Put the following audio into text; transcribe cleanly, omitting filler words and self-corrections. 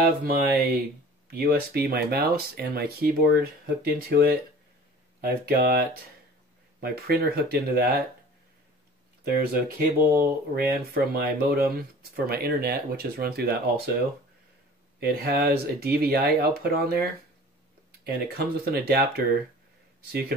I have my USB, my mouse, and my keyboard hooked into it. I've got my printer hooked into that. There's a cable ran from my modem for my internet, which is run through that also. It has a DVI output on there, and it comes with an adapter so you can